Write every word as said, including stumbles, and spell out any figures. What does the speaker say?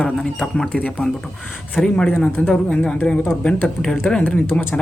ಅದನ್ನ ನೀನು ತಪ್ಪು ಮಾಡ್ತಿದ್ಯಪ್ಪ ಅಂದ್ಬಿಟ್ಟು. ಸರಿ ಮಾಡಿದಾನೆ ಅಂತಂದ್ರೆ ಅವ್ರು ಅಂದರೆ ಅಂದರೆ ಏನು ಗೊತ್ತಾ, ಅವ್ರು ಬೆನ್ನು ತಟ್ಬಿಟ್ಟು ಹೇಳ್ತಾರೆ, ಅಂದರೆ ನೀನು ತುಂಬ ಚೆನ್ನಾಗಿ.